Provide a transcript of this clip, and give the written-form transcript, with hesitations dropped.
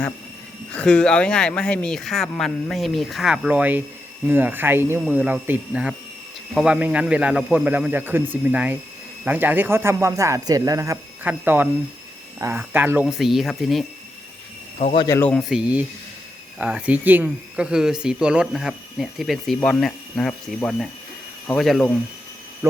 ครับ คือเอาง่ายๆไม่ให้มีคราบมันไม่ให้มีคราบรอยเหงื่อใครนิ้วมือเราติดนะครับ เพราะว่าไม่งั้นเวลาเราพ่นไปแล้วมันจะขึ้นซิมิไนท์หลังจากที่เขาทำความสะอาดเสร็จแล้วนะครับ ขั้นตอน การลงสีครับทีนี้ เขาก็จะลงสี สีจริงก็คือสีตัวรถนะครับเนี่ยที่เป็นสีบอลเนี่ยนะครับ สีบอลเนี่ยเขาก็จะลง